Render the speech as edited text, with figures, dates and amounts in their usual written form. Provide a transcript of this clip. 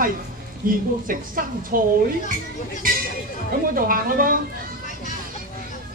熱到食生菜，咁我就行啦噃。